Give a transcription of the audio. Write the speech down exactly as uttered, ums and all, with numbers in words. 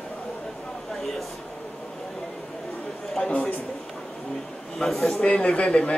Yes. Manifester, levez les mains.